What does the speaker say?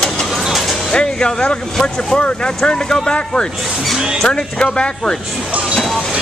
There you go. That'll put you forward. Now turn to go backwards. Turn it to go backwards.